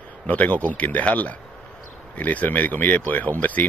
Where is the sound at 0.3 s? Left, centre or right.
Left.